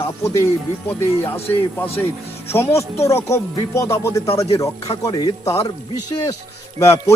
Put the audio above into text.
আপদে বিপদে আশেপাশে সমস্ত রকম বিপদ আপদে তারা যে রক্ষা করে, তার বিশেষ।